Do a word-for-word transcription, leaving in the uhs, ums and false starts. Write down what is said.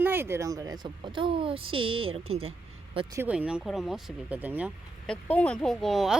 아이들은 그래서 뽀듯이 이렇게 이제 버티고 있는 그런 모습이거든요. 백봉을 보고.